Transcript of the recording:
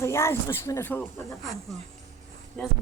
Yaz kış günü soğukta da farkı. Yaz.